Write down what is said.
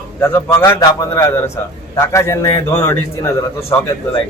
जाचो पगार 10-15 हजार आसा, ताका जेन्ना हे 2, 2.5, 3 हजाराचो शॉक येतलो लायट.